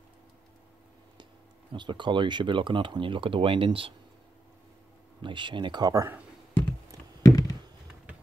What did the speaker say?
That's the colour you should be looking at when you look at the windings. Nice shiny copper.